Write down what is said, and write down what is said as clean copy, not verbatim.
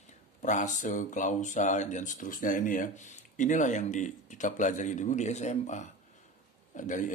Frase, klausa, dan seterusnya ini ya. Inilah yang kita pelajari dulu di SMA. Dari